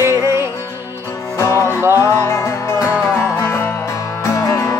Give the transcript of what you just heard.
For love.